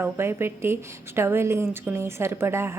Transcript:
పై పెట్టి స్టవ్ వెలిగించుకుని సరిపడా.